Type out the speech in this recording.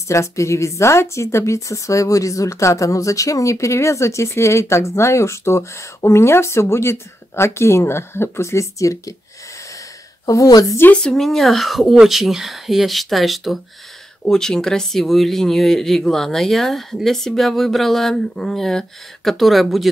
Раз перевязать и добиться своего результата. Но зачем мне перевязывать, если я и так знаю, что у меня все будет окейно после стирки. Вот здесь у меня очень, я считаю, что очень красивую линию реглана я для себя выбрала, которая будет.